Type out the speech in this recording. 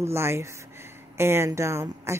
Life. And I